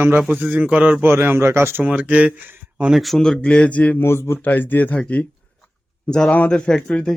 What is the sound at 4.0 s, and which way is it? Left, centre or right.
Speech, left.